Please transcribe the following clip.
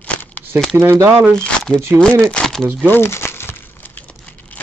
$69 gets you in it. Let's go.